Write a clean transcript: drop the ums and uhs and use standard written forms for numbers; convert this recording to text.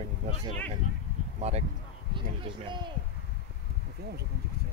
Marek będzie do zmiany. No wiem, że będzie chciał.